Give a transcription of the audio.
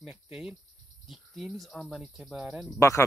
Dikmek değil, diktiğimiz andan itibaren.